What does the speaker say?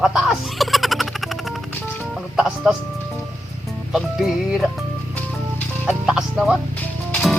Napakataas. Ang taas-taas. Pambihira. Ang taas naman.